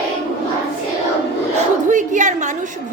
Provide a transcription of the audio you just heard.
শুধুই কি আর মানুষ?